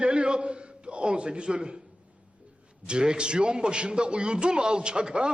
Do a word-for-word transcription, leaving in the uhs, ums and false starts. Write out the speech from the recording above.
Geliyor. on sekiz ölü. Direksiyon başında uyudun alçak ha?